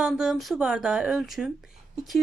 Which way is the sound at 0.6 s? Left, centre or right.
Centre.